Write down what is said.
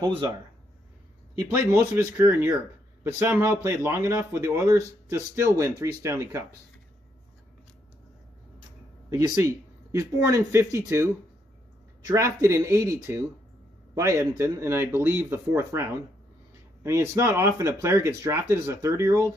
Pouzar. He played most of his career in Europe, but somehow played long enough with the Oilers to still win 3 Stanley Cups. Like you see, he was born in 52, drafted in 82 by Edmonton, in I believe the 4th round. I mean, it's not often a player gets drafted as a 30-year-old.